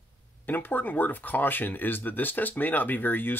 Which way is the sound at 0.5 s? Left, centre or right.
Left.